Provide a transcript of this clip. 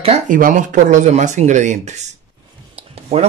Acá y vamos por los demás ingredientes. Bueno,